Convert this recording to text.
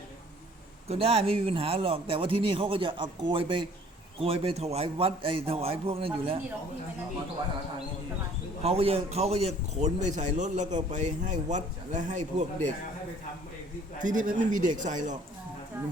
ก็ได้ไม่มีปัญหาหรอก แต่ว่าที่นี่เขาก็จะเอาโกยไปถวายวัดไอ้ถวายพวกนั้นอยู่แล้ว นี่หลวงพี่ไม่ได้ มาถวายสังฆทานที่นี่ เขาก็จะขนไปใส่รถแล้วก็ไปให้วัดและให้พวกเด็ก ให้ไปทำเองที่ ที่นี่มันไม่มีเด็กใส่หรอก